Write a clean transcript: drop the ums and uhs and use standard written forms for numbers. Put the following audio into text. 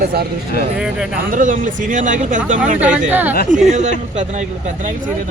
Sir దృష్టిలో. అందరూ దొంగలు, సీనియర్ నాయకులు పెద్ద దొంగలు అంటారు. అయితే సీనియర్ నాయకులు పెద్ద నాయకులు, పెద్ద నాయకులు సీనియర్.